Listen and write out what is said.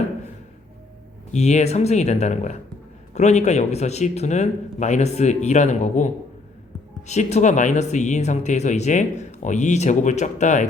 2의 3승이 된다는 거야. 그러니까 여기서 C2는 마이너스 2라는 거고 C2가 마이너스 2인 상태에서 이제 2제곱을 쫙 다.